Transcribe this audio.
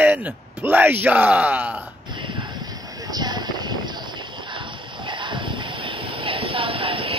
Pleasure.